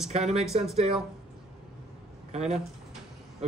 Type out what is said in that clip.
Kind of make sense, Dale? Kind of?